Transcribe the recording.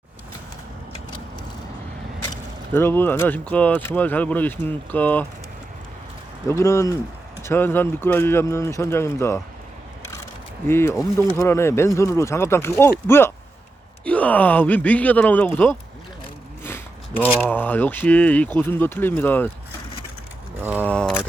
여러분 안녕하십니까? 주말 잘 보내고 계십니까? 여기는 자연산 미꾸라지 잡는 현장입니다. 이 엄동설안에 맨손으로 장갑 안 끼고, 뭐야? 이야, 왜 메기가 다 나오냐고서? 야, 역시 이 고순도 틀립니다. 야,